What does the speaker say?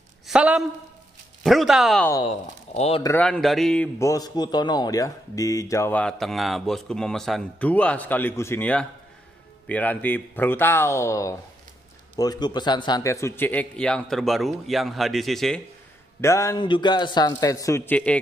Salam brutal. Orderan dari Bosku Tono ya di Jawa Tengah. Bosku memesan dua sekaligus ini ya. Piranti brutal. Bosku pesan Zantetsu CX yang terbaru, yang HDCC, dan juga Zantetsu CX.